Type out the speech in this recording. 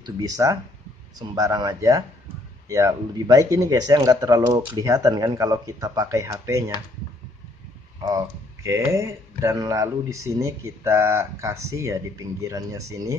Itu bisa sembarang aja. Ya lebih baik ini guys ya, nggak terlalu kelihatan kan kalau kita pakai HP-nya. Oke, dan lalu di sini kita kasih ya di pinggirannya sini.